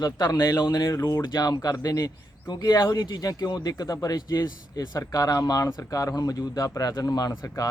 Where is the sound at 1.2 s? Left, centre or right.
Left.